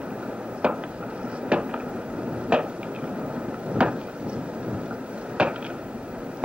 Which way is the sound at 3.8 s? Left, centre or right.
Right.